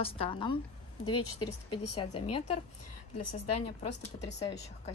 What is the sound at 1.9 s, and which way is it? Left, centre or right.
Speech, centre.